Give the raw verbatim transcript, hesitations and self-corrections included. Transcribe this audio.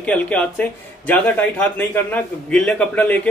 हल्के हाथ से, ज्यादा टाइट हाथ नहीं करना, गिल्ले कपड़ा लेके।